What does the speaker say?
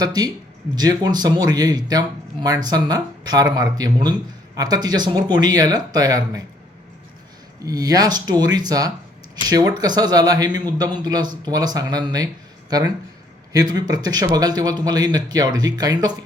ती जे कोण समोर येईल त्या माणसांना ठार मारते, म्हणून आता तिच्यासमोर कोणी यायला तयार नाही. या स्टोरीचा शेवट कसा झाला हे मी मुद्दामून तुम्हाला सांगणार नाही, कारण हे तुम्ही प्रत्यक्ष बघाल तेव्हा तुम्हाला ही नक्की आवडेल. ही काइंड ऑफ.